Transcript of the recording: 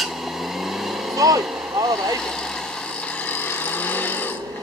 Stój! A dobra, idzie.